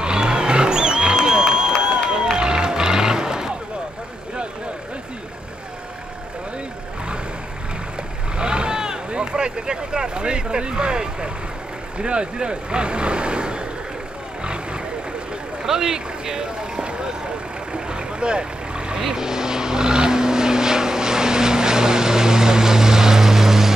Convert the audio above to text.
Ó Freitas, é contra as fitas, Freitas! Direito, direito, vai. Para ali. Onde é? Aí.